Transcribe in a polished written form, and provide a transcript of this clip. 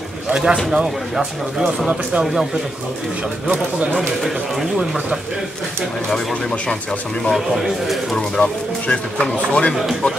Ajde, ja sam ga dobio sam zato što ja ubijam u petom krugu, ali bilo koliko ga ne ubijem u petom krugu, je mrtav. Ja bi možda imao šanse, ja sam imao Tomu u drugom draftu. Šesti turn Sorin, protiv.